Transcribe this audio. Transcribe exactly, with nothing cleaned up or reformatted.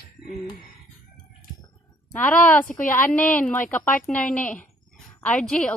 Mm. Nara si Kuya Anin, mo ka-partner ni R J.